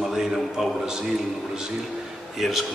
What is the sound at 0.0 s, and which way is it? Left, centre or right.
A man's voice, centre.